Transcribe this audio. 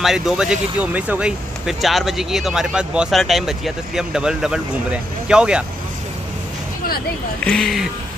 हमारी 2 बजे की थी वो मिस हो गई, फिर 4 बजे की है, तो हमारे पास बहुत सारा टाइम बच गया, तो इसलिए हम डबल डबल घूम रहे हैं। क्या हो गया?